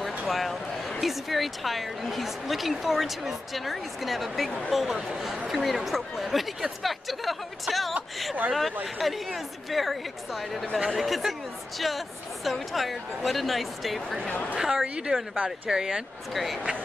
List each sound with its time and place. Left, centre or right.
0.3 s a sound: centre
1.0 s a woman's voice: centre
14.2 s a woman's voice: left
14.6 s a woman's voice: centre
15.3 s speech: right
15.7 s a woman's voice: centre